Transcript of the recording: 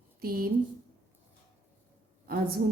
3, अजून.